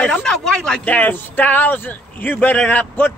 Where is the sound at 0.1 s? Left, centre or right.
Centre.